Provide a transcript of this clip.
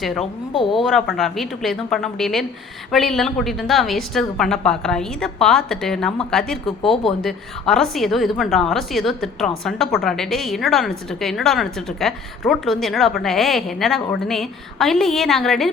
ரொம்ப ஓவராக பண்ணுறான். வீட்டுக்குள்ளே எதுவும் பண்ண முடியலேன்னு வெளியிலலாம் கூட்டிகிட்டு இருந்தால் அவன் இஷ்டத்துக்கு பண்ண பார்க்குறான். இதை பார்த்துட்டு நம்ம கதிர்க்கு கோபம் வந்து அரசு ஏதோ இது பண்ணுறான், அரசு ஏதோ திட்டுறான், சண்டை போடுறான். டே என்னடா நினச்சிட்டு இருக்க, என்னடா நினச்சிட்டு இருக்க, ரோட்டில் வந்து என்னடா பண்ண, ஏ என்னடா உடனே இல்லையே நாங்கள் ரெண்டு.